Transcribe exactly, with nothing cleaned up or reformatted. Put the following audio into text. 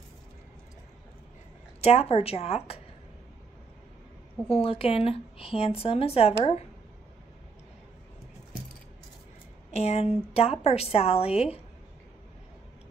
Dapper Jack, looking handsome as ever. And Dapper Sally.